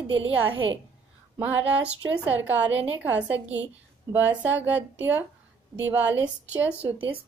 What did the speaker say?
दिली आहे. महाराष्ट्र सरकारने खासगी बसगाड्या दिवाळीच्या सुट्टीत.